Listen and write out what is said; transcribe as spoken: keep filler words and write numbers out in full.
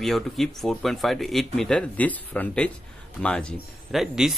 We have to keep four point five to eight meter this frontage margin, right? This.